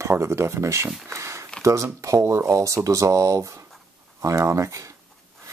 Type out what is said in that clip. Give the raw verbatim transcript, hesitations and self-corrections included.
part of the definition. Doesn't polar also dissolve ionic?